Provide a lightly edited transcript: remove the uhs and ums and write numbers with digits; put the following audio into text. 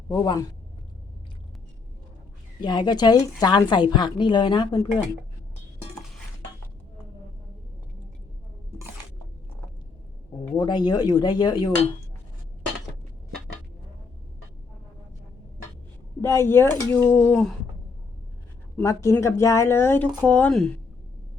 ระวัง ยายก็ใช้จานใส่ผักนี่เลยนะเพื่อนๆ โอ้ได้เยอะอยู่ได้เยอะอยู่ ได้เยอะอยู่ มากินกับยายเลยทุกคน